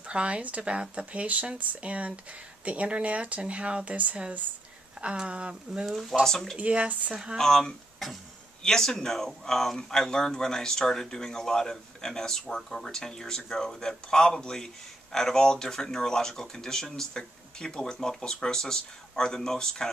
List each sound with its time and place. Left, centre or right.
0.0 s speech: right
5.0 s speech: right
5.9 s speech: centre
6.2 s speech: centre
6.6 s speech: right
7.3 s speech: centre